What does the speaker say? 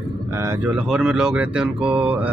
जो लाहौर में लोग रहते हैं उनको।